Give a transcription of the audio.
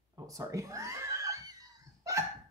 Oh, sorry.